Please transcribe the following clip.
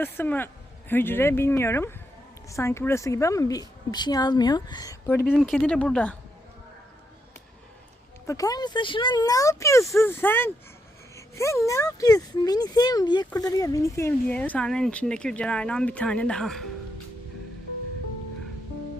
Burası mı hücre bilmiyorum. Sanki burası gibi ama bir şey yazmıyor. Böyle bizim kedi de burada. Bakar mısın şuna, ne yapıyorsun sen? Sen ne yapıyorsun? Beni sev diye kurtarıyor, beni sev diye. Sahnenin içindeki hücrelerden bir tane daha.